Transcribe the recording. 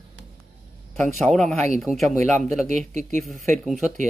Tháng 6 năm 2015, tức là cái phên công suất thì.